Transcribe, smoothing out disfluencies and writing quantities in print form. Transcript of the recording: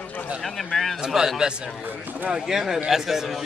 Young and Marin. That's probably the best interview ever. No, again, Ask us some more.